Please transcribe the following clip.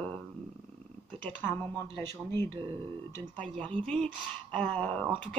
peut-être à un moment de la journée de ne pas y arriver. En tout cas,